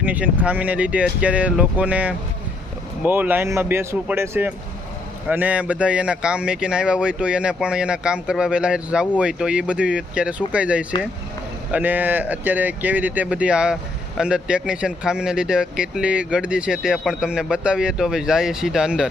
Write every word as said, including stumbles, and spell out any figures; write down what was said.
Technician ખામીને લીધે અત્યારે લોકોને બહુ લાઇનમાં બેસવું પડે છે અને બધા એના કામ મેકીને આવ્યા હોય તો એને પણ એના કામ કરવા વહેલા જવું હોય તો એ બધું અત્યારે સુકાઈ જાય છે. અને અત્યારે કેવી રીતે બધી આ અંદર ટેકનિશિયન ખામીને લીધે કેટલી ગળદી છે તે પણ તમને બતાવીએ. તો હવે જઈએ સીધા અંદર.